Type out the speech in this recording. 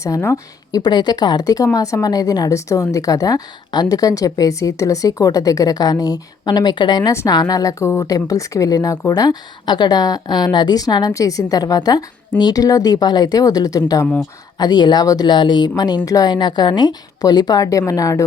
ఇప్పుడైతే కార్తీక మాసం అనేది నడుస్తూ ఉంది కదా, అందుకని చెప్పేసి తులసి కోట దగ్గర కానీ మనం ఎక్కడైనా స్నానాలకు టెంపుల్స్కి వెళ్ళినా కూడా అక్కడ నదీ స్నానం చేసిన తర్వాత నీటిలో దీపాలు అయితే వదులుతుంటాము. అది ఎలా వదలాలి, మన ఇంట్లో అయినా కానీ పొలిపాడ్యమ నాడు.